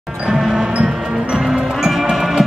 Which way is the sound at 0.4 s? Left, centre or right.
Centre.